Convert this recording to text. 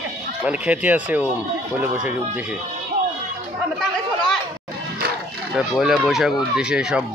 মানে খেতে আছে ওম পয়লা বৈশাখের উদ্দেশ্যে। পয়লা বৈশাখ উদ্দেশ্যে সব।